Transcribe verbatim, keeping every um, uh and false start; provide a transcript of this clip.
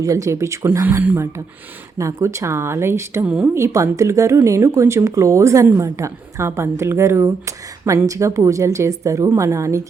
పూజలు చేపించుకున్నాం అనమాట. నాకు చాలా ఇష్టము ఈ పంతులు గారు, నేను కొంచెం క్లోజ్ అనమాట. ఆ పంతులు గారు మంచిగా పూజలు చేస్తారు మా నానికి.